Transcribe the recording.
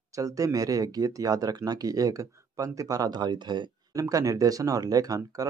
चलते मेरे एक गीत याद रखना की एक पंक्ति पर आधारित है। फिल्म का निर्देशन और लेखन करण।